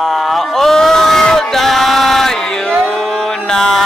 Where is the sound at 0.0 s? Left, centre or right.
Centre.